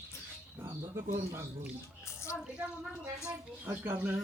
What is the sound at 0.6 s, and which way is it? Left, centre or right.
Pigeon, right.